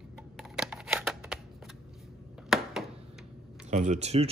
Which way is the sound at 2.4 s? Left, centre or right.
Centre.